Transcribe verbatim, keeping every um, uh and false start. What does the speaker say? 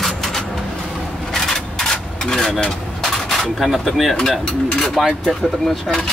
នេះណាសំខាន់ណាស់ទឹកនេះអ្នកលក់បាយចេះធ្វើទឹកមើលឆ្ងាញ់។